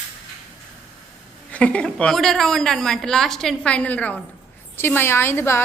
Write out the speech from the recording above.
మూడో రౌండ్ అనమాట, last and final round. మా ఆయన బాగా.